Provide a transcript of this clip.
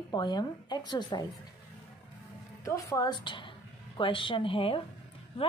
Poem exercise. तो first question है,